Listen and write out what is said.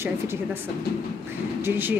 Chefe de redação. Dirigi.